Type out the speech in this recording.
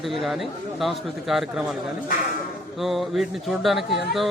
కానీ సాంస్కృతిక కార్యక్రమాలు కానీ, సో వీటిని చూడడానికి ఎంతో.